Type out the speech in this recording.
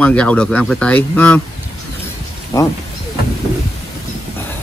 Ăn rau được thì ăn khoai tây, đúng không? Đó.